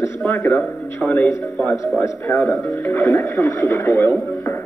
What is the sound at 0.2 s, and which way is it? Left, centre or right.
A man's voice, left.